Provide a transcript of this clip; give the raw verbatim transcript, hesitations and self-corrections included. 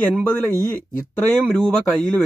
എൺപതിലെ ഈ ഇത്രയും രൂപ കയ്യിൽ.